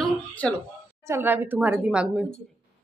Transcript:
चलो, चल रहा है अभी तुम्हारे दिमाग में?